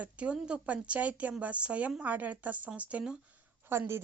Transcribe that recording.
ಪ್ರತಿಯೊಂದು ಪಂಚಾಯತ್ ಎಂಬ ಸ್ವಯಂ ಆಡಳಿತ ಸಂಸ್ಥೆಯನ್ನು ಹೊಂದಿದೆ.